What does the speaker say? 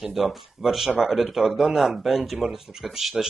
Do Warszawa Reduta Ordona. Będzie można się na przykład przesiadać.